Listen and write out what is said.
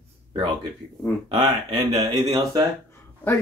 They're all good people. All right, and anything else, Zach?